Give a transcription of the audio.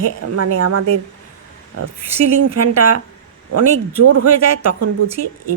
মানে আমাদের সিলিং ফ্যানটা অনেক জোর হয়ে যায়, তখন বুঝি।